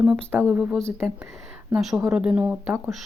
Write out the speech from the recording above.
Ми б стали вивозити нашу городину також.